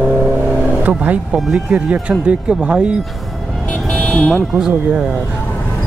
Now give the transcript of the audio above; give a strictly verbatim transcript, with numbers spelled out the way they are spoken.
तो भाई पब्लिक के रिएक्शन देख के भाई मन खुश हो गया यार।